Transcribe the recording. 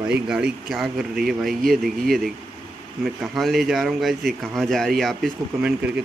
भाई गाड़ी क्या कर रही है भाई, ये देखिए, ये देखिए मैं कहाँ ले जा रहा हूँ गाइस, ये कहाँ जा रही है, आप इसको कमेंट करके।